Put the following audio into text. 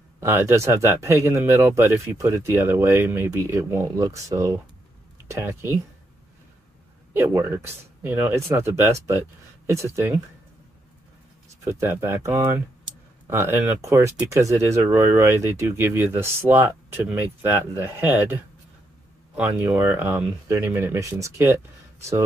It does have that peg in the middle, but if you put it the other way, maybe it won't look so tacky. It works. You know, it's not the best, but it's a thing. Let's put that back on. And of course, because it is a Roiroi, they do give you the slot to make that the head on your 30-minute missions kit. So